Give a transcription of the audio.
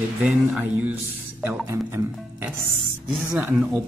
Then I use LMMS. This is an